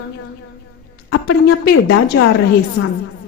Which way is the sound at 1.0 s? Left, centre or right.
Left.